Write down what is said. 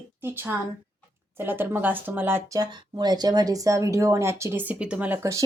किती छान. चला तर मग आज तुम्हाला आजच्या मुळ्याच्या भाजीचा व्हिडिओ आणि आजची रेसिपी तुम्हाला कशी